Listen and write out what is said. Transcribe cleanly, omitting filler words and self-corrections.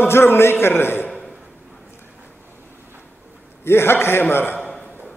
जुर्म नहीं कर रहे, ये हक है हमारा।